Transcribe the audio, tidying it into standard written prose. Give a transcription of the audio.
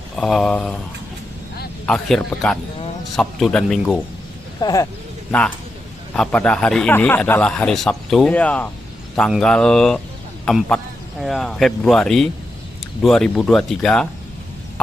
Akhir pekan, Sabtu dan Minggu. Nah, pada hari ini adalah hari Sabtu, tanggal 4 Februari 2023.